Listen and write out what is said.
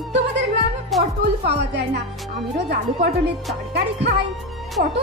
তোমাদের গ্রামে পটল পাওয়া যায় না, আমি রোজ আলু পটলের তরকারি খাই। পটল।